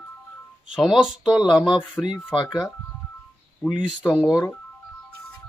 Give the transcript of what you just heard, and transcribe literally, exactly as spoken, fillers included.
সমস্ত লামা ফ্রি ফাঁকা, পুলিশ তঙ্গর।